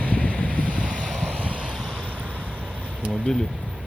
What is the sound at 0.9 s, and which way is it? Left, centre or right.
Waves, left.